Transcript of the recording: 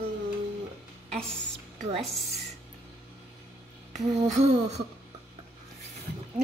S Plus.